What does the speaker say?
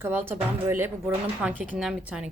Kahvaltı tabağım böyle. Bu Bora'nın pankekinden bir tane.